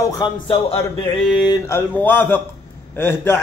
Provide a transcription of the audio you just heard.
1445 الموافق.